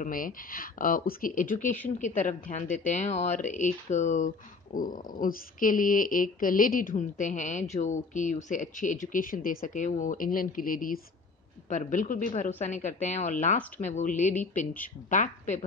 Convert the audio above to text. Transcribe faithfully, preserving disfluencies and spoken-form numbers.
में उसकी एजुकेशन की तरफ ध्यान देते हैं और एक उसके लिए एक लेडी ढूंढते हैं जो कि उसे अच्छी एजुकेशन दे सके। वो इंग्लैंड की लेडीज़ पर बिल्कुल भी भरोसा नहीं करते हैं और लास्ट में वो lady pinch back पे।